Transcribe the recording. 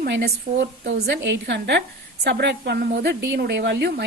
Minus 4800 subtract பண்ணும்போது டினுடைய value.